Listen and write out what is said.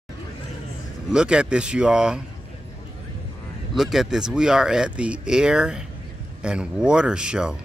Look at this, you all. Look at this. We are at the Air and Water Show.